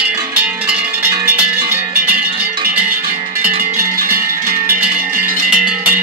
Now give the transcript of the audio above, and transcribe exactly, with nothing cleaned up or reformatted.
(no speech)